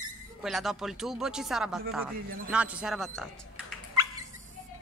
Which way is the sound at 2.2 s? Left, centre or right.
Right.